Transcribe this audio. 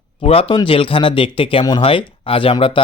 পুরাতন জেলখানা দেখতে কেমন হয় আজ আমরা তা।